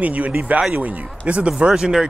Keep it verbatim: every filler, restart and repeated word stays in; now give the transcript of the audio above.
You and devaluing you. This is the diversionary.